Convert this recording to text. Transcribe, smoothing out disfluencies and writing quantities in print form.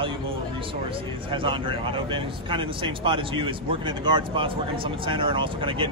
Valuable resource has Andre Otto been? He's kind of in the same spot as you, is working at the guard spots, working some at center, and also kind of getting